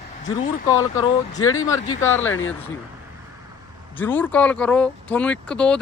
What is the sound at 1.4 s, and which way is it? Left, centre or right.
Speech, left.